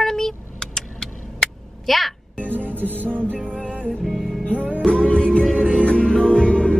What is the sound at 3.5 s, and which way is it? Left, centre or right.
Music, left.